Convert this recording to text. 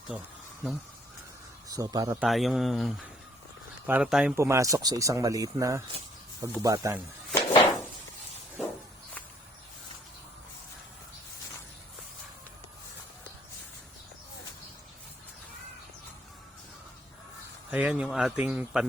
Ito, no? So para tayong pumasok sa isang maliit na kagubatan. Ayan yung ating